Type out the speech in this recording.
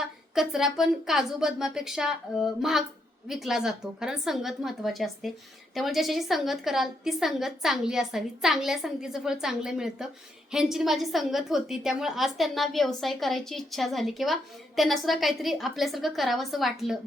कचरा पण काजू बदमापेक्षा महाग विकला जातो, कारण संगत महत्त्वाची असते. त्यामुळे ज्याच्याशी संगत कराल ती संगत चांगली असावी. चांगल्या संगतीचं फळ चांगलं मिळतं. ह्यांची माझी संगत होती, त्यामुळे आज त्यांना व्यवसाय करायची इच्छा झाली किंवा त्यांना सुद्धा काहीतरी आपल्यासारखं करावं असं वाटलं.